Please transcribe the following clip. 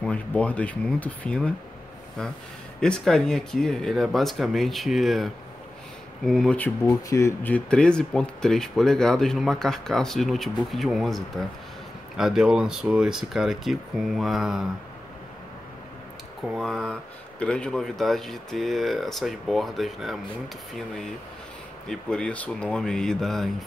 Com as bordas muito finas, tá? Esse carinha aqui, ele é basicamente um notebook de 13.3 polegadas numa carcaça de notebook de 11, tá? A Dell lançou esse cara aqui com a grande novidade de ter essas bordas, né, muito finas aí, e por isso o nome aí da